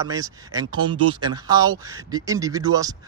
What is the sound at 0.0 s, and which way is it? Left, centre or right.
Speech, centre.